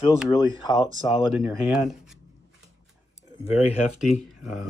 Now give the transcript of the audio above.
Feels really solid in your hand. Very hefty.